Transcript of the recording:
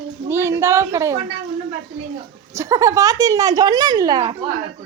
நீ இந்த அளவுக்கு கிடையாது. ஒன்றும் பத்தலைங்க. பாத்தில் நான் சொன்னேன்ல.